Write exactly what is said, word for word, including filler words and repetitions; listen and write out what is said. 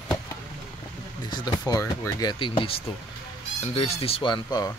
This is the four. We're getting these two. And there's this one pa, oh.